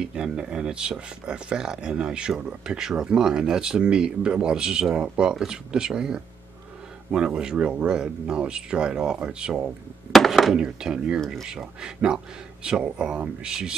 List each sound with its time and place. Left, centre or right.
0.0 s speech: centre
5.3 s speech: centre
10.1 s a sound: centre
10.5 s speech: centre